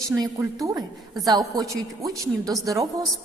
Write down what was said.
Культури заохочують учнів до здорового.